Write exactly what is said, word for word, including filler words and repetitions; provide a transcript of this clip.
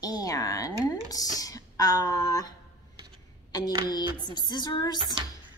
And, uh, and you need some scissors.